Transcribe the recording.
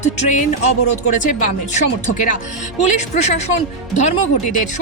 Train অবরোধ করেছে বামের সমর্থকেরা। পুলিশ প্রশাসন ধর্মঘটীদের।